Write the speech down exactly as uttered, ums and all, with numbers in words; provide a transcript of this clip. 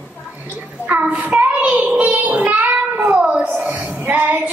After eating mangoes, Raju.